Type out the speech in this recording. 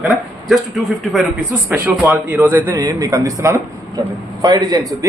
ఓకేనా? Just ₹255 special quality ఈ రోజు అయితే నేను మీకు అందిస్తున్నాను. చూడండి, ఫైవ్ డిజైన్స్.